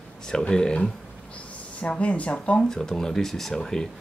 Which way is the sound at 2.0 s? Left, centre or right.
Left.